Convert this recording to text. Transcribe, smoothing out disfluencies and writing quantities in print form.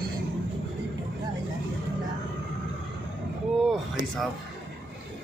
ओ भाई साहब।